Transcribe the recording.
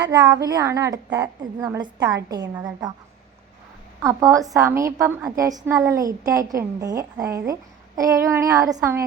രാവിലെയാണ് അടുത്ത ഇത് നമ്മൾ സ്റ്റാർട്ട് ചെയ്യുന്നത് കേട്ടോ. അപ്പോൾ സമയം ഇപ്പം അത്യാവശ്യം നല്ല ലേറ്റ് ആയിട്ടുണ്ട്. അതായത് ഒരു 7 മണി ആ ഒരു സമയം.